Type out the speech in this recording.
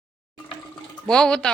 બહુ ઉતાવળ.